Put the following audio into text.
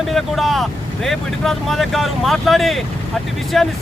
మీద కూడా రేపు ఇటుకరాజు మాదిగ గారు మాట్లాడి అట్టి విషయాన్ని.